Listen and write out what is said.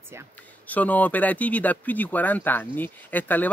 Sono operativi da più di 40 anni e tale